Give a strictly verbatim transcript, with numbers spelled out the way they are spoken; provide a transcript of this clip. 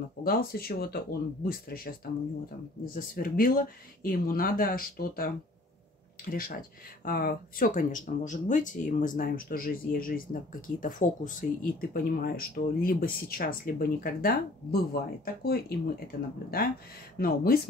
Напугался чего-то, он быстро сейчас там у него там засвербило, и ему надо что-то решать. Все, конечно, может быть, и мы знаем, что жизнь есть жизнь, да, какие-то фокусы, и ты понимаешь, что либо сейчас, либо никогда. Бывает такое, и мы это наблюдаем. Но мы с